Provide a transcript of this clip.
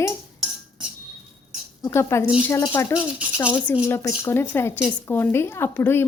ఒక 10 నిమిషాల పాటు స్టవ్ సిమ్లో పెట్టుకొని ఫ్రై చేసుకోండి. అప్పుడు ఈ